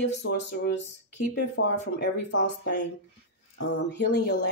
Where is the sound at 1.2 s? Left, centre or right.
Left.